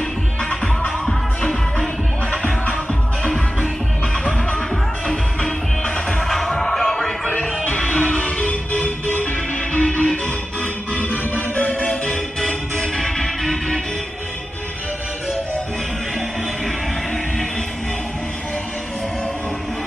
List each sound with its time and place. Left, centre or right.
1.0 s music: centre
2.4 s music: left
5.9 s music: centre
7.6 s music: left
11.9 s music: centre